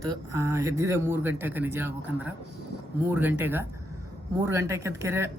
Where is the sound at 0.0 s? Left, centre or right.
Centre.